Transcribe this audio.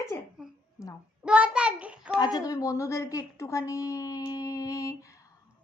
আছে, নাও। আচ্ছা, তুমি বন্ধুদেরকে একটুখানি।